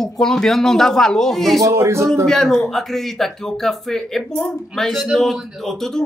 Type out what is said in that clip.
O colombiano não dá valor. Isso, o colombiano acredita que o café é bom, mas não todo.